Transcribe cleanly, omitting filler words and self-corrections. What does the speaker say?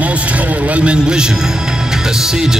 Most overwhelming vision, the sages.